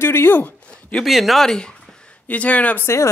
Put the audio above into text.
Do to you? You being naughty. You tearing up Santa.